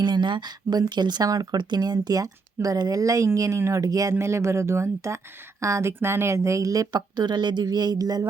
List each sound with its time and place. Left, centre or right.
0.0 s a woman's voice: right
6.9 s speech: right